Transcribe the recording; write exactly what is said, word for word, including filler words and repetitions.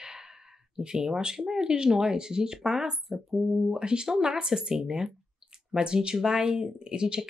Enfim, eu acho que a maioria de nós, a gente passa por... A gente não nasce assim, né? Mas a gente vai... A gente é